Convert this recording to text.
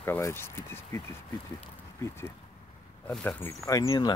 Николаевич, спите, спите, спите, спите. Отдохните. Ай, не надо.